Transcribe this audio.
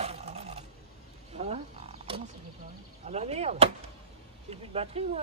Hein? Comment ça fait pas? Ah bah merde! J'ai plus de batterie moi.